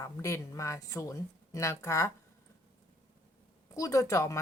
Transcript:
เด่นมา0นะคะ คู่ตัวเจาะมา